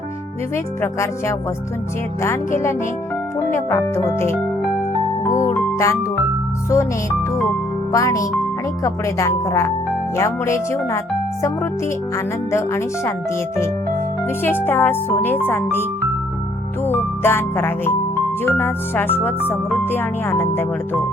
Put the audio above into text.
विविध प्रकारच्या वस्तूंचे दान केल्याने पुण्य प्राप्त होते. गूळ, तांदूळ, सोने, तूप, पाणी आणि कपडे दान करा. यामुळे जीवनात समृद्धी, आनंद आणि शांती येते. विशेषतः सोने, चांदी, तूप दान करावे. जीवनात शाश्वत समृद्धी आणि आनंद मिळतो.